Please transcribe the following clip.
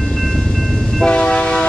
(no speech)